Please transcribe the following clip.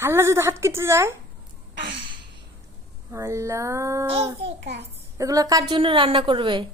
আল্লাহ, যদি হাত কেটে যায়। আল্লাহ, এগুলো কার জন্য রান্না করবে?